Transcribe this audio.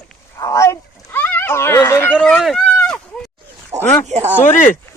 હવે ચોરી કરો હવે. હા, ચોરી.